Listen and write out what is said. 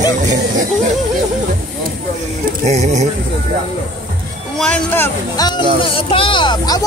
One love. Bob, I